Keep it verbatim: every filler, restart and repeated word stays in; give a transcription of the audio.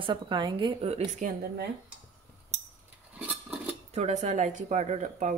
सा पकाएंगे और इसके अंदर मैं थोड़ा सा इलायची पाउडर।